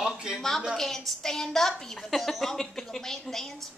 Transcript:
Mom can't do nothing. Mama can't stand up even, let alone do a man dance.